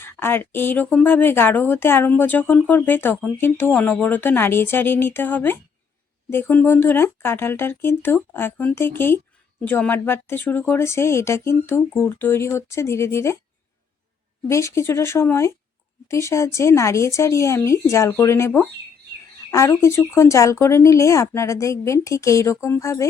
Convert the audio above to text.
আর এই রকমভাবে গাঢ় হতে আরম্ভ যখন করবে তখন কিন্তু অনবরত নাড়িয়ে চাড়িয়ে নিতে হবে। দেখুন বন্ধুরা, কাঁঠালটার কিন্তু এখন থেকেই জমাট বাঁধতে শুরু করেছে। এটা কিন্তু গুড় তৈরি হচ্ছে ধীরে ধীরে। বেশ কিছুটা সময় খুন্তির সাহায্যে নাড়িয়ে চাড়িয়ে আমি জাল করে নেব। আরও কিছুক্ষণ জাল করে নিলে আপনারা দেখবেন ঠিক এই রকমভাবে।